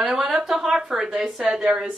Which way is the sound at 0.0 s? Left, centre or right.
Centre.